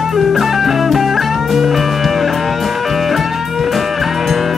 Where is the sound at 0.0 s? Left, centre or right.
Centre.